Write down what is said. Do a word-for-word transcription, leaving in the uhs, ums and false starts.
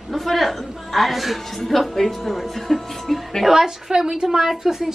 Não foi. Ai, achei que tinha sido ofensa, mas. Eu acho que foi muito mais porque eu senti.